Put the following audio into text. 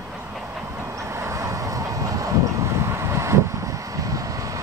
(no speech)